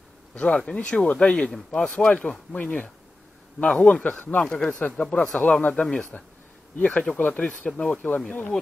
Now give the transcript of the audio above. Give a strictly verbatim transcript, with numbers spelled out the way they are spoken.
Жарко. Ничего, доедем. По асфальту мы не на гонках. Нам, как говорится, добраться главное до места. Ехать около тридцати одного километра. Ну вот.